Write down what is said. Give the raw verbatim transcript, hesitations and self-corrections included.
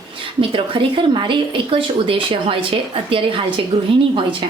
મિત્રો, ખરેખર મારે એક જ ઉદ્દેશ્ય હોય છે, અત્યારે હાલ જે ગૃહિણી હોય છે.